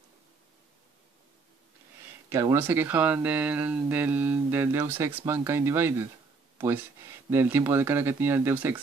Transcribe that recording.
Que algunos se quejaban del Deus Ex Mankind Divided, pues del tiempo de carga que tenía el Deus Ex.